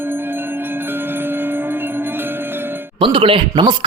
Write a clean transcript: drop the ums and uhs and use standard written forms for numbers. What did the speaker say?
ಬಂಧುಗಳೇ, ನಮಸ್ಕಾರ.